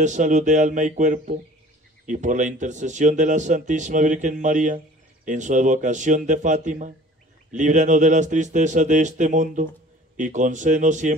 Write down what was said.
De salud de alma y cuerpo, y por la intercesión de la Santísima Virgen María, en su advocación de Fátima, líbranos de las tristezas de este mundo y concédenos siempre.